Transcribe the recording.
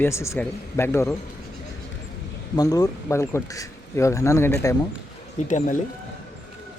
BS6 ಗಾಡಿ, back door, Mangaluru Bagalkot. ಇವಾಗ 11 ಗಂಟೆ ಟೈಮು. ಈ ಟೈಮಲ್ಲಿ.